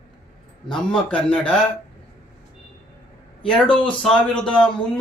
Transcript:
ನಮ್ಮ ಕನ್ನಡ 2300.